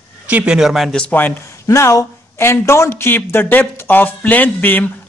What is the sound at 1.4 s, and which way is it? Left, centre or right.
Speech, left.